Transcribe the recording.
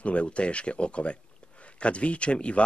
Snove u teške okove. Kad vičem i.